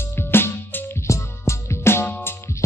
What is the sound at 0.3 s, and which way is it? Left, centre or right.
Music, left.